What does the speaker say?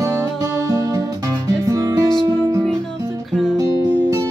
And through the smoke of the cloud.